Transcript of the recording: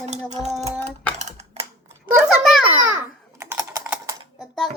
두근두근. 무섭다! 여기다가.